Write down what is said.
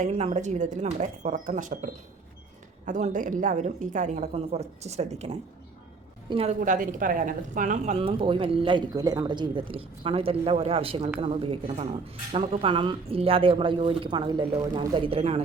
അല്ലെങ്കിൽ നമ്മുടെ ജീവിതത്തിൽ നമ്മുടെ ഉറക്കം നഷ്ടപ്പെടും. അതുകൊണ്ട് എല്ലാവരും ഈ കാര്യങ്ങളൊക്കെ ഒന്ന് കുറച്ച് ശ്രദ്ധിക്കണേ. പിന്നെ അതുകൂടാതെ എനിക്ക് പറയാനുള്ളത്, പണം വന്നും പോയും എല്ലാം ഇരിക്കും അല്ലേ നമ്മുടെ ജീവിതത്തിൽ. പണം ഇതെല്ലാം ഓരോ ആവശ്യങ്ങൾക്ക് നമ്മൾ ഉപയോഗിക്കുന്ന പണമാണ്. നമുക്ക് പണം ഇല്ലാതെ നമ്മൾ അയ്യോ എനിക്ക് പണമില്ലല്ലോ, ഞാൻ ദരിദ്രനാണ്.